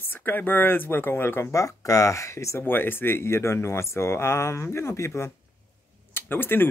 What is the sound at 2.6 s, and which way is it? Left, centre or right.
Speech, left.